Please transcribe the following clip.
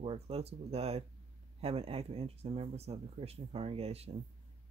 Work closely with God, have an active interest in members of the Christian congregation.